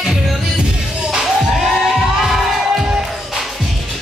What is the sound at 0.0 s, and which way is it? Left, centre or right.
Music, centre.